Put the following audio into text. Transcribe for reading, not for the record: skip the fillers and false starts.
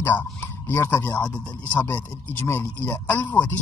ليرتفع عدد الإصابات الإجمالي إلى.